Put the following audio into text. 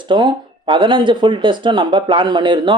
15 full டெஸ்ட்டும் நம்ம plan பண்ணியிருந்தோம்.